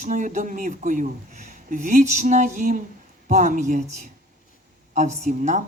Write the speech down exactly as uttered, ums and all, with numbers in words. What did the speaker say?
Домівкою. Вічна їм пам'ять, а всім нам.